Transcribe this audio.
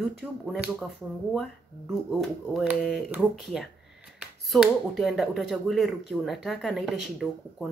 YouTube unaweza ukafungua rukia. So utaenda utachagua ile rukia unataka na ile shida uko.